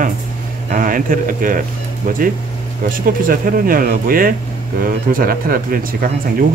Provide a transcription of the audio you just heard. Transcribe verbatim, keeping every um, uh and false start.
아, anter 그 뭐지? 그 superficial peroneal nerve의 그 dorsal lateral branch가 항상 요.